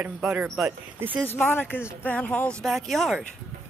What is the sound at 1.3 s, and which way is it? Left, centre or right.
Speech, left.